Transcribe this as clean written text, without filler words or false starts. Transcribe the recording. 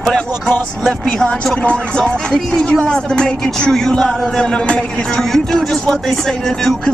But at what cost? Left behind, choking on exhaust. They feed you lies to make it true, you lie to them to make it through. You do just what they say to do, 'cause